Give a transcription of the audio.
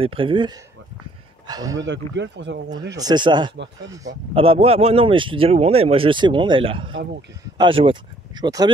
Prévu. Ouais. On demande à Google pour savoir où on est. C'est ça. Mon smartphone ou pas? Ah bah moi non, mais je te dirai où on est. Moi je sais où on est là. Ah bon, ok. Ah, je vois très bien.